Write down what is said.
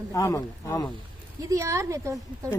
ஆமாங்க ஆமாங்க. இது யாருன்னு?